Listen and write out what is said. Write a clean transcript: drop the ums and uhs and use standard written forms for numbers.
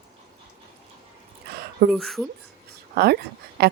রসুন আর এক।